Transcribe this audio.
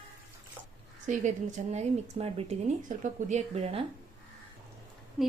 So ಈಗ ಇದನ್ನು ಚೆನ್ನಾಗಿ ಮಿಕ್ಸ್ ಮಾಡಿಬಿಟ್ಟಿದ್ದೀನಿ. ಸ್ವಲ್ಪ ಕುದಿಯೋಕ್ಕೆ ಬಿಡೋಣ. ನೀವು.